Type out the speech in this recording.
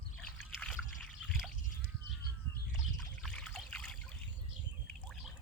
(no speech)